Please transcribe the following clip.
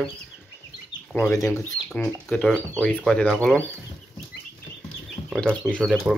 Acum vedem cât o îi scoate de acolo. Uitați puișor de porumb.